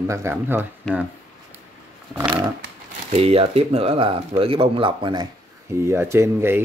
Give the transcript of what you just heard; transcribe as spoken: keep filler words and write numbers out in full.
Chúng ta gắn thôi ha. Đó. Thì à, tiếp nữa là với cái bông lọc này này thì à, trên cái.